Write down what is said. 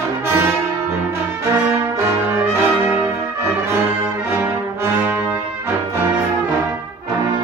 (no speech)